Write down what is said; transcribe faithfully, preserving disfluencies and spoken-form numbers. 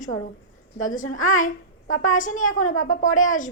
সরো দরজার সামনে আয়, পাপা আসেনি এখনো, পাপা পরে আসবে।